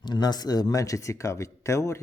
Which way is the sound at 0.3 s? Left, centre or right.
Left.